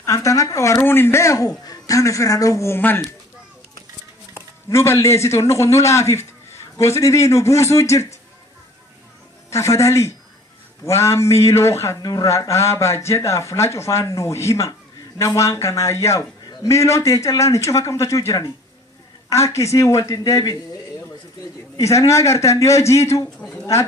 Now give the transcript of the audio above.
Antan akka warruun hin beeku tan ofirra dhowwuu mal. Nu balleessitoonni kun nu laafifti. Gosi dhibii nu buusuu jirti. Tafadalii waan miiloo kan nurraa dhaabaa jedhaa fula cufaan nu hima. Nam waan kanaa yaa'u. Miiloon ta'e callaan cufa kamtachuu jiranii. Akka isiin walitti hin deebine. Isanii agartan dhiyoo jiitu.